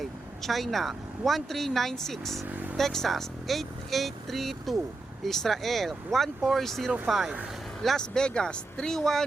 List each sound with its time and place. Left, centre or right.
0.0 s speech: centre
2.5 s vehicle: right
2.7 s speech: centre
7.9 s speech: centre